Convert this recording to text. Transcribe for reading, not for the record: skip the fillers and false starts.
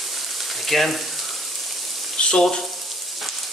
Again, salt.